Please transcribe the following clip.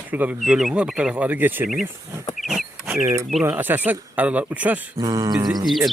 Şurada bir bölüm var. Bu tarafa arı geçemiyor. Buranı açarsak arılar uçar. Bizi iyi.